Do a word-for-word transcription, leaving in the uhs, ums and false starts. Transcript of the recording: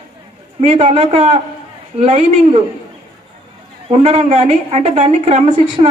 మీ తాలూకా lining ఉండడం కానీ, అంటే దాన్ని క్రమశిక్షణ.